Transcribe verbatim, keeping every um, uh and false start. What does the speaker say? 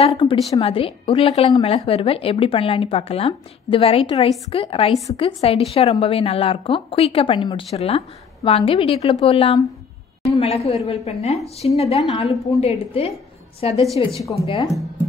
எல்லாருக்கும் பிடிச்ச மாதிரி உருளைக்கிழங்கு மிளகு வறுவல் எப்படி பண்ணலான்னு பார்க்கலாம். இது வெரைட்டி ரைஸ்க்கு ரைஸுக்கு சைட் டிஷ்ஷாக ரொம்பவே நல்லாயிருக்கும். குயிக்காக பண்ணி முடிச்சிடலாம். வாங்க வீடியோக்குள்ளே போகலாம். மிளகு வறுவல் பண்ண சின்னதாக நாலு பூண்டு எடுத்து சதைச்சி வச்சுக்கோங்க.